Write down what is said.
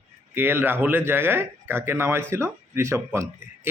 KL রাহুলের জায়গায় কাকে নামাইছিল? ঋষভ পন্থকে।